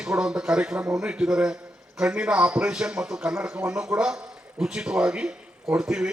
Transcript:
ಕೊಡುವಂತ ಕಾರ್ಯಕ್ರಮವನ್ನು ಇಟ್ಟಿದ್ದಾರೆ. ಕಣ್ಣಿನ ಆಪರೇಷನ್ ಮತ್ತು ಕನ್ನಡಕವನ್ನು ಕೂಡ ಉಚಿತವಾಗಿ ಕೊಡ್ತೀವಿ.